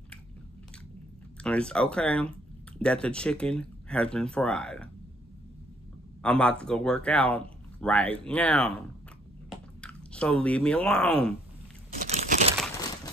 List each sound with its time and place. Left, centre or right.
1.4 s speech: centre
6.2 s speech: centre
12.1 s crumpling: right